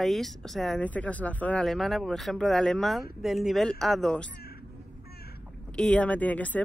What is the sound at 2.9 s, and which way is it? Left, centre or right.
Speech, centre.